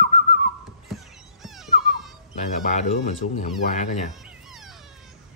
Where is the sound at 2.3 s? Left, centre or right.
Left.